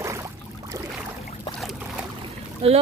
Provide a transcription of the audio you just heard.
Hello.